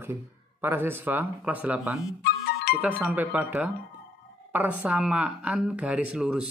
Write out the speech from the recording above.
Para siswa kelas 8, kita sampai pada persamaan garis lurus.